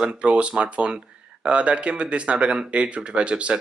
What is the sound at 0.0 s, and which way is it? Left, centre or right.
Speech, right.